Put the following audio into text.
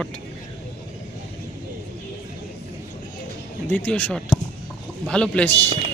দ্বিতীয় শট, ভালো প্লেস।